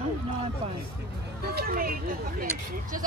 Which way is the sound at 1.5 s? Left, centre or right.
Right.